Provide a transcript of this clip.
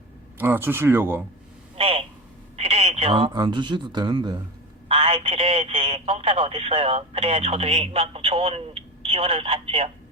아, 주시려고. 네, 드려야죠. 안 주셔도 되는데. 아이, 드려야지. 공짜가 어딨어요. 그래야 저도 이만큼 좋은 기운을 받지요.